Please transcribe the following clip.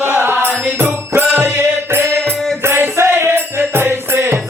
आणि दुःख येते, जैसे येते तैसे.